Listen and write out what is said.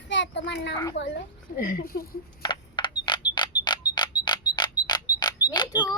Sir, তোমার নাম বলো। মিঠু।